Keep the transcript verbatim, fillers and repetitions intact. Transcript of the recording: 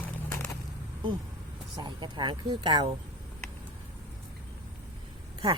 อืมใส่กระถางคือเก่า ค่ะ